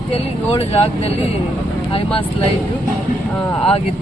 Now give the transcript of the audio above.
ಏಳು ಜಾಗದಲ್ಲಿ high mast light ಆಗಿತ್ತು.